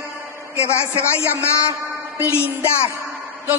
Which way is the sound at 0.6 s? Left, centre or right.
Left.